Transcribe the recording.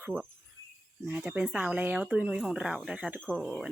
ขวบ นะจะเป็นสาวแล้วตุยนุยของเรานะคะทุกคน